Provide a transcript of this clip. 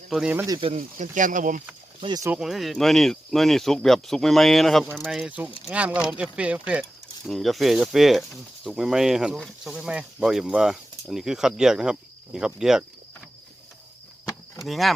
ตัวนี้มันจะเป็นแกนๆครับผมมันจะสุกมันจะ หน่วยนี่สุกแบบสุกใหม่ๆนะครับ สุกใหม่ๆสุกงามครับผมเอฟเฟเอฟเฟ ยาเฟ่ยาเฟ่สุกใหม่ๆครับ สุกใหม่ เบาเอ็มว่า อันนี้คือคัดแยกนะครับ นี่ครับแยก ๆนี่งาม